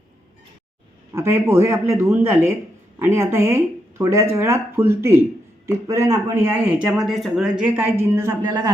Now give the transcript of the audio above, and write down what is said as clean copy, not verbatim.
आता हे पोहे आपले धुवून झालेत आणि आता हे थोड्याच वेळात फुलतील. तिथपर्यंत आपण ह्याच्यामध्ये सगळं जे काय जिन्नस आपल्याला.